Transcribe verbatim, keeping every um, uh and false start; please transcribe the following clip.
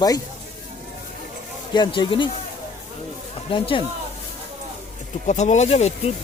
ভাই, কে আনছে এগুলি? আপনি আনছেন? একটু কথা বলা যাবে একটু?